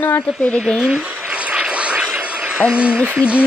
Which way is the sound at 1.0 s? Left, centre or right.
Right.